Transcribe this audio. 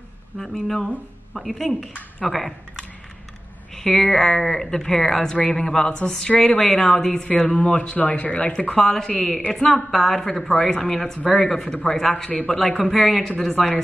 Let me know what you think. Okay, here are the pair I was raving about. So straight away now, these feel much lighter. Like the quality, it's not bad for the price. I mean, it's very good for the price actually, but like comparing it to the designer